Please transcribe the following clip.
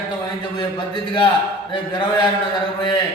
వహించబోయే పద్ధతిగా రేపు 26న జరగబోయే.